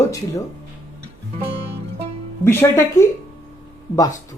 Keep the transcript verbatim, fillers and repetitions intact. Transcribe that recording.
ছিল। বিষয়টা কি? বাস্তু।